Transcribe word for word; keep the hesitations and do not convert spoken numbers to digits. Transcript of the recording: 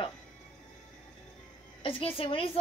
I was gonna say, when he's